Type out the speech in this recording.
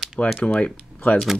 Black and white plasma.